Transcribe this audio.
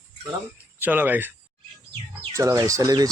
બરાબર. ચલો ગાઈસ, ચલો ગાઈસ, સેલિબ્રેટ.